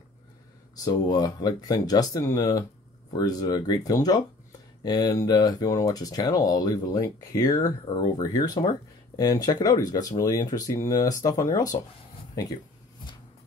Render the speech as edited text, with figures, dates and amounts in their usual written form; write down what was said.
So I'd like to thank Justin for his great film job. And if you want to watch his channel, I'll leave a link here or over here somewhere. And check it out. He's got some really interesting stuff on there also. Thank you.